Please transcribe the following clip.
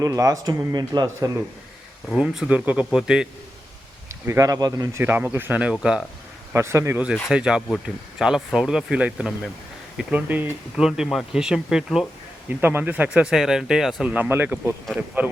Last మూమెంట్లో అసలు rooms దొరకకపోతే వికారాబాద్ నుంచి రామకృష్ణ అనే ఒక పర్సన్ ఈరోజు ఎస్ఐ జాబ్ కొట్టింది. చాలా ప్రౌడ్గా ఫీల్ అవుతున్నాం మేము. ఇట్లాంటి మా కేశంపేటలో ఇంతమంది సక్సెస్ అయ్యారంటే అసలు నమ్మలేకపోతున్నారు ఎవ్వరు.